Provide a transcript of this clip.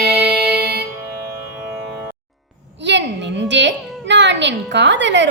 என் நெஞ்சே, நான் என் காதலர்.